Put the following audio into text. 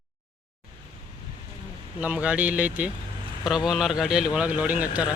ನಮ್ಮ ಗಾಡಿ ಇಲ್ಲೈತಿ, ಪ್ರಭುವನಾರ್ ಗಾಡಿಯಲ್ಲಿ ಒಳಗೆ ಲೋಡಿಂಗ್ ಹಚ್ಚಾರ.